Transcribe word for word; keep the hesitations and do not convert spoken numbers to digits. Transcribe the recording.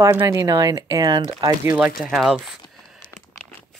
five ninety-nine, and I do like to have